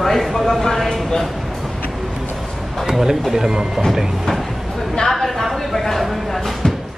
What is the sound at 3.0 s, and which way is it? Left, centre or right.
Speech, centre.